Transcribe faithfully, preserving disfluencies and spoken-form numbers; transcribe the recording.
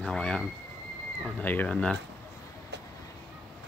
How I am on here and there.